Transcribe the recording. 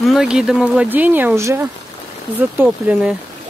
Многие домовладения уже затоплены.